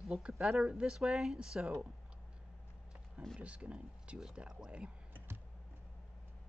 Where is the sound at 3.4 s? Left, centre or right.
Right.